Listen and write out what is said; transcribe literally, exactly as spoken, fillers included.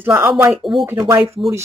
It's like I'm walking away from all this.